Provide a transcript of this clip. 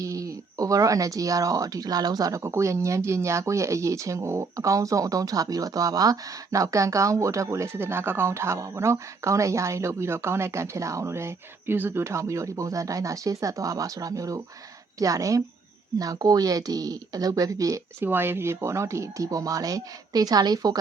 overall energy ကတော့ဒီတစ်လလုံးစာတော့ကိုကိုယ့်ရဲ့ဉာဏ်ပညာကိုယ့်ရဲ့အရည်အချင်းကိုအကောင်းဆုံးအသုံးချပြီးတော့သွားပါ။နောက်ကံကောင်းဖို့အတွက်ကိုလည်းစေတနာကောင်းကောင်းထားပါပေါ့နော်။ကောင်းတဲ့အရာတွေလုပ်ပြီးတော့ကောင်းတဲ့ကံဖြစ်လာအောင်လို့လည်းပြုစုပျိုးထောင်ပြီးတော့ဒီပုံစံတိုင်းသာရှေ့ဆက်သွားပါဆိုတာမျိုးတို့ပြတယ်။နောက်ကိုယ့်ရဲ့ဒီအလုပ်ပဲဖြစ်ဖြစ်စီးပွားရေးဖြစ်ဖြစ်ပေါ့နော်ဒီဒီပေါ်မှာလည်းသေချာလေး focus